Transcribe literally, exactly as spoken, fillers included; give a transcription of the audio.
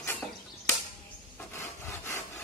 (no speech)